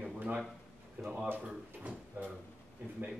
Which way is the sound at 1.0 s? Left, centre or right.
Right.